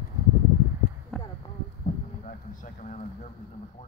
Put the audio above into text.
She's got her bone. Coming back for the second round of the Derby is number 4.